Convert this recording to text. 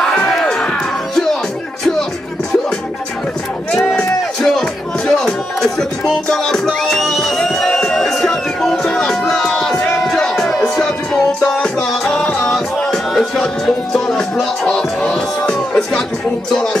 Est-ce qu'il y a du monde dans la place? Est-ce qu'il y a du monde dans la place? Est-ce qu'il y a du monde dans la place? Est-ce qu'il y a du monde dans la place? Est-ce qu'il y a du monde dans la